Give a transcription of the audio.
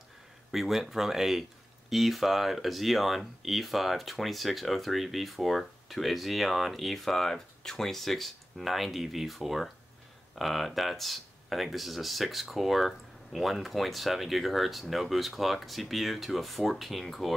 We went from a Xeon E5 2603 V4 to a Xeon E5 2690 V4. I think this is a 6-core, 1.7 gigahertz, no boost clock CPU to a 14-core.